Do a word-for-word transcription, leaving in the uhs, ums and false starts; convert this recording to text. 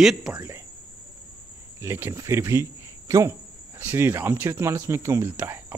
वेद पढ़ लें, लेकिन फिर भी क्यों श्री रामचरितमानस में क्यों मिलता है?